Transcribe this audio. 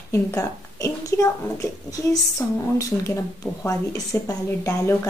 इनकी ना मतलब ये साउंड सुन के ना बहुत ही, इससे पहले डायलॉग।